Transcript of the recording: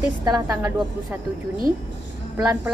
Setelah tanggal 21 Juni, pelan-pelan.